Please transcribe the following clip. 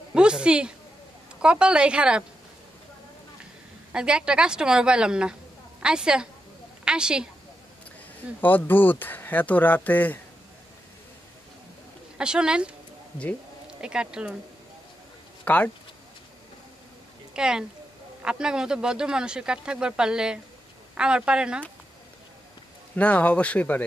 বুঝছি কপালটাই খারাপ, আজকে একটা কাস্টমারও পাইলাম না। আচ্ছা আসি। অদ্ভুত, এত রাতে। আর শোনেন। জি? এই কার্ডটা লোন। কার্ড? কেন, আপনার মতো ভদ্র মানুষের কার্ড থাকবার পারলে আমার পারে না? না, অবশ্যই পারে।